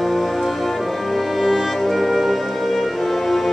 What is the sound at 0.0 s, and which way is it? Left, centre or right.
Music, centre.